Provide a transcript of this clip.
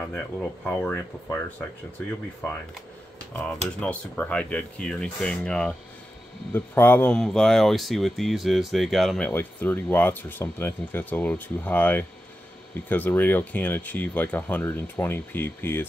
On that little power amplifier section, so you'll be fine. There's no super high deadkey or anything. The problem that I always see with these is they got them at like 30 watts or something. I think that's a little too high because the radio can't achieve like 120 pp.